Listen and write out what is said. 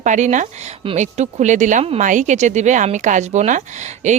পারি না, একটু খুলে দিলাম, মাই কেচে দিবে, আমি কাচবো না। এই।